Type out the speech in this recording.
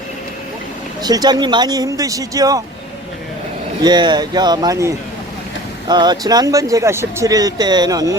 실장님 많이 힘드시죠? 예, 많이. 지난번 제가 17일 때는